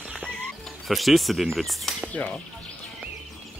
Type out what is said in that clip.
Verstehst du den Witz? Ja.